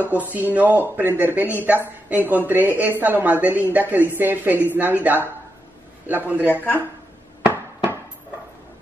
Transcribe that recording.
Cocino prender velitas. Encontré esta lo más de linda que dice Feliz Navidad. La pondré acá.